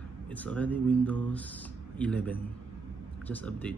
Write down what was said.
It's already Windows 11. Just update.